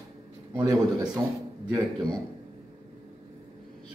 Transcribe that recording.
En les redressant directement.